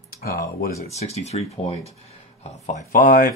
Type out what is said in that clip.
What is it, 63.55?